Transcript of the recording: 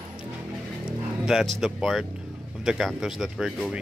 That's the part of the cactus that we're going